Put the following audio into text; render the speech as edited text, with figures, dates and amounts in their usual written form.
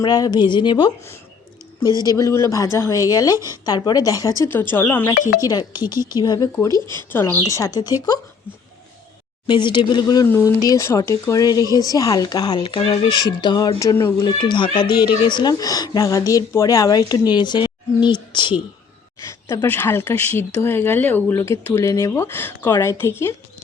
আমরা ভেজে নেব। ভেজিটেবলগুলো ভাজা হয়ে গেলে তারপরে দেখাচ্ছি। তো চলো আমরা কী কী কীভাবে করি, চলো আমাদের সাথে থেকো। ভেজিটেবলগুলো নুন দিয়ে সটে করে রেখেছি, হালকা হালকাভাবে সিদ্ধ হওয়ার জন্য ওগুলো একটু ঢাকা দিয়ে রেখেছিলাম। ঢাকা দিয়ে পরে আবার একটু নেড়ে চেড়ে নিচ্ছি। তারপর হালকা সিদ্ধ হয়ে গেলে ওগুলোকে তুলে নেব কড়াই থেকে।